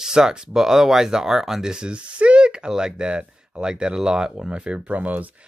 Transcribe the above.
Sucks. But otherwise, the art on this is sick. I like that. I like that a lot. One of my favorite promos.